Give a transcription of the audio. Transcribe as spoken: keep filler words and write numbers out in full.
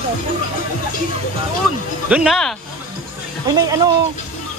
Doon! Doon na! Ay, may ano.